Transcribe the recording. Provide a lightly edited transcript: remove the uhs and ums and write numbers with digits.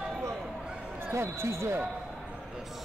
It's Kevin, 2-0. Yes.